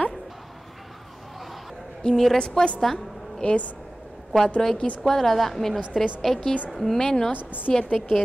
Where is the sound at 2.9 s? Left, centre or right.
Centre.